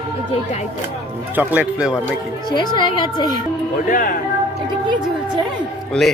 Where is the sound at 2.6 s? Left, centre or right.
Centre.